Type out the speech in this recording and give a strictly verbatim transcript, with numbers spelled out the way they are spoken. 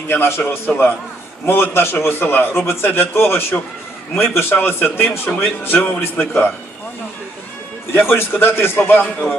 Нашого села, молодь нашого села робить це для того, щоб ми пишалися тим, що ми живемо в Лісниках. Я хочу сказати слова.